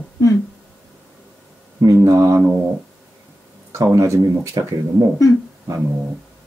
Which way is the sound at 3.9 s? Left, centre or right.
Right.